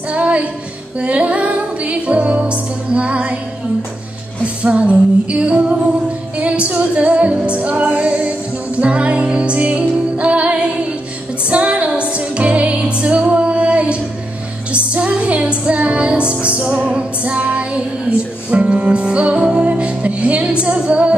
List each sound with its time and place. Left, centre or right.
0.1 s music: right
4.6 s female singing: right
6.3 s music: right
20.6 s female singing: right